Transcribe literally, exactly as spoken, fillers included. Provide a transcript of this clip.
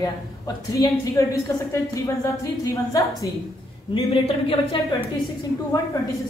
गया। और three and three को रिड्यूस कर सकते हैं, थ्री वन जा three, three one जा थ्री। न्यूमरेटर में क्या बचा है, twenty six into one, twenty six.